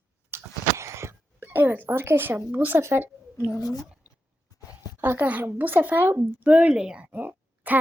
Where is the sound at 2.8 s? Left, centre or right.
Right.